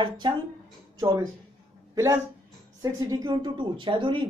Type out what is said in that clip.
4 6 24 plus 6 d cube into 2, 6 Duni.